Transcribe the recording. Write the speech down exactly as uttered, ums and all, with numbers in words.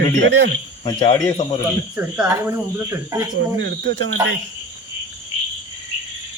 റെഡിയാ. ആ, ചാടിയ സംഭവം റെഡിയാ. ഒരു കാലം കൂടി മുമ്പിലോട്ട് എടുത്ത് വെച്ചു. ഒന്ന് എടുത്തു വെച്ചാ നല്ലേ.